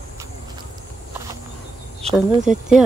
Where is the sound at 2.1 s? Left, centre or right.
Centre.